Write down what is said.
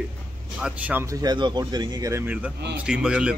आज शाम से शायद वर्कआउट करेंगे, कह रहे हैं मिर्जा, हम स्टीम वगैरह लेते।